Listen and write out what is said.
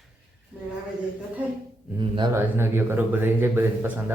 મેળ આવે જાય તો થાય. હાલો, આજનો વીડિયો કરો બધા એન્જોય, બધાને પસંદ.